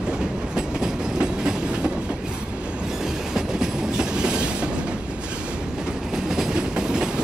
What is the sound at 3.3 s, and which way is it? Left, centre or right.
Train, centre.